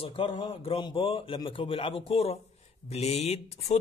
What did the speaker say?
ذكرها Grandpa لما كانوا بيلعبوا كورة، played.